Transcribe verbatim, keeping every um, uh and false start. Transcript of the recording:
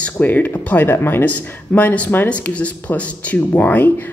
squared, apply that minus. Minus minus gives us plus two y.